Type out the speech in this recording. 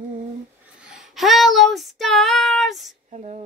Hello, stars. Hello.